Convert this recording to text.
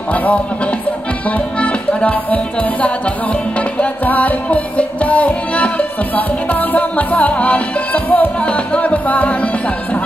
มาร้องเพลงสักคนมาดอกเอเจอจ้าจะลงกระจายพุ่งจิตใจงามสดใสตามธรรมชาติสังคมน้อยบานใส่